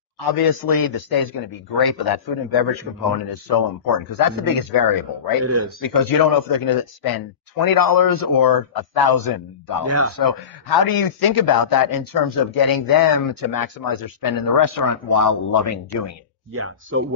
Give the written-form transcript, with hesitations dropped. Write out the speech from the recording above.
Obviously, the stay is going to be great, but that food and beverage component is so important because that's the biggest variable, right? It is. Because you don't know if they're going to spend $20 or $1,000. Yeah. So how do you think about that in terms of getting them to maximize their spend in the restaurant while loving doing it? Yeah. So.